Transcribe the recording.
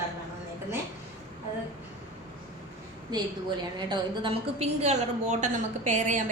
കളറാണ് വന്നേക്കുന്നത്. അത് ദേ ഇതുപോലെയാണ് കേട്ടോ. ഇത് നമുക്ക് pink colour bottom നമുക്ക് പെയർ ചെയ്യാൻ.